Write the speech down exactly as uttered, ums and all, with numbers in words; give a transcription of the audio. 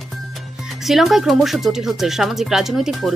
শ্রীলঙ্কায় ক্রমশ জটিল হচ্ছে সামাজিক রাজনৈতিক।